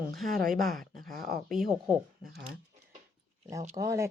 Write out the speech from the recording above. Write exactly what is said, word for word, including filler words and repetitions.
ห้าร้อย บาทนะคะ ออกปี หกหก นะคะ แล้วก็ราย